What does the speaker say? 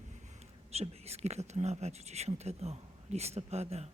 Żeby ich zgilotynować 10 listopada.